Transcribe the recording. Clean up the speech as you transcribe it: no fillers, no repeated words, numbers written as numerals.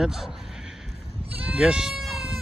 Guess.